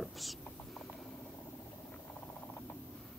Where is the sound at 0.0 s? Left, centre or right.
Centre.